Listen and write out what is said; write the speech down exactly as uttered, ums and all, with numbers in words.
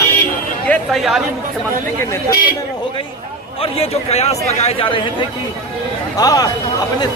ये तैयारी मुख्यमंत्री के नेतृत्व में हो गई और ये जो कयास लगाए जा रहे थे कि आ, अपने।